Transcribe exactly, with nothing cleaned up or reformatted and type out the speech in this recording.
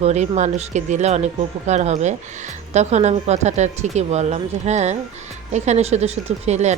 গরিব মানুষকে দিলে অনেক উপকার হবে। তখন আমি কথাটা ঠিকই বললাম যে হ্যাঁ, এখানে শুধু শুধু ফেলে।